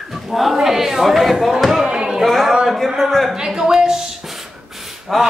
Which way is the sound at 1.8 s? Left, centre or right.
Centre.